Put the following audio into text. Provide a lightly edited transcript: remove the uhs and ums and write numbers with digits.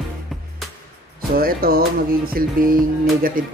So ito, magiging silbing negative.